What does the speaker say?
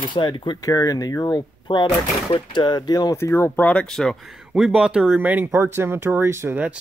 Decided to quit carrying the Ural product, quit dealing with the Ural product, so we bought the remaining parts inventory, so that's